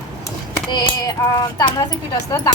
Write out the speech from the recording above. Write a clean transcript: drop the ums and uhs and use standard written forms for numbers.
ते तांदळाचं पीठ असतं.